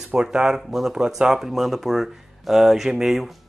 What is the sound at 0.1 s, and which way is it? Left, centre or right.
Speech, centre.